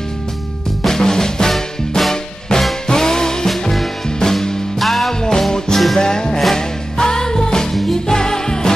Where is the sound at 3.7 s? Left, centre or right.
Centre.